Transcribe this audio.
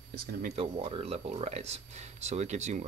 It's going to make the water level rise. So it gives you